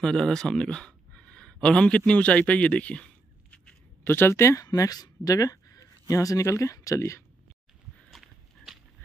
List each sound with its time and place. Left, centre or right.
0.0 s speech: centre
4.0 s speech: left
4.6 s speech: left
8.1 s horse: centre